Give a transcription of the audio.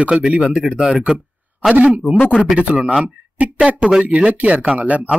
வெளி வந்துகிட்டு தான் இருக்கு. அதிலும் ரொம்ப குறிப்பிட்டு சொல்லணும்னா டிக்டாக் புகழ் இலக்கியா இருக்காங்கல்ல,